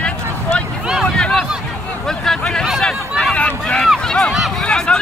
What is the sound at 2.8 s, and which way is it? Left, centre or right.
Hubbub, centre.